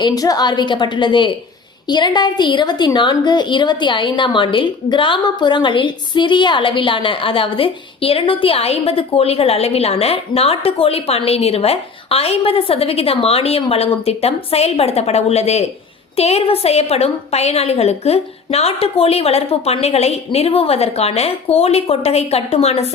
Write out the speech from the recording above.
என்று அறிவிக்கப்பட்டுள்ளது. 2024-25ஆம் ஆண்டில் கிராமப்புறங்களில் சிறிய அளவிலான, அதாவது 250 கோழிகள் அளவிலான நாட்டுக்கோழி பண்ணை நிறுவ 50% மானியம் வழங்கும் திட்டம் செயல்படுத்தப்பட உள்ளது. தேர்வு செய்யப்படும் பயனாளிகளுக்கு நாட்டுக்கோழி வளர்ப்பு பண்ணைகளை நிறுவுவதற்கான கோழி கொட்டகை கட்டுமான.